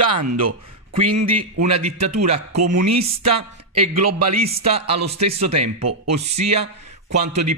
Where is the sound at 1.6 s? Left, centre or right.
Centre.